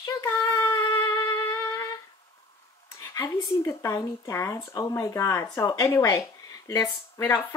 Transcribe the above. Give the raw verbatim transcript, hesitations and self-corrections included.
Suga! Have you seen the TinyTANs? Oh my god. So anyway, let's, without